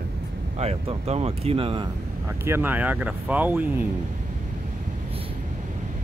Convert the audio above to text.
Aí, estamos aqui aqui é Niagara Falls em.